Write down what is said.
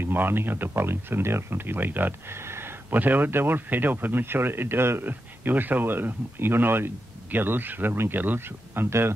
Morning or the following Sunday or something like that. But they were fed up. I mean, sure, he was, Geddles, Reverend Geddles, and